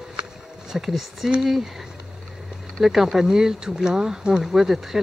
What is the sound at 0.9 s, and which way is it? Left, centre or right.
Speech, centre.